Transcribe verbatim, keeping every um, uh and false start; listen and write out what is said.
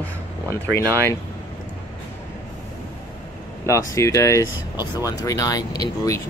one three nine. Last few days of the one three nine in